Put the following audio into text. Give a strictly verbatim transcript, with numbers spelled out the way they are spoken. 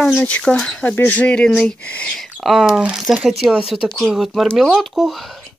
Аночка обезжиренный. А, захотелось вот такую вот мармеладку.